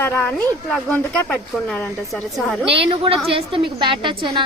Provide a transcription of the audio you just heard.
అని ఇట్లా గొంతుకాయ పట్టుకున్నారంట sir. Sir నేను కూడా చేస్తే మీకు బ్యాడ్ టచ్ అయినా.